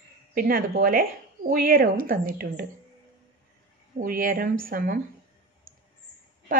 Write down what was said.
പിന്നെ അതുപോലെ ഉയരവും തന്നിട്ടുണ്ട്. ഉയരം സമം.